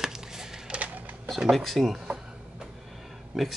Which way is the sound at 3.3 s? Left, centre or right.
Centre.